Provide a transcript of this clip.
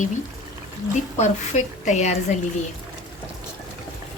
अगदी परफेक्ट तयार झालेली आहे.